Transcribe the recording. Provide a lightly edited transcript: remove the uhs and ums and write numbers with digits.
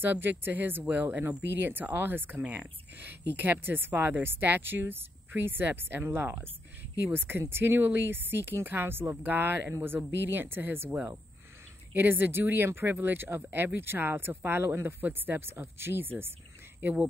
Subject to his will and obedient to all his commands. He kept his father's statutes, precepts, and laws. He was continually seeking counsel of God and was obedient to his will. It is the duty and privilege of every child to follow in the footsteps of Jesus. It will